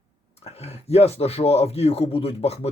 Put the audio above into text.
Ясно, що Авдіївку будуть.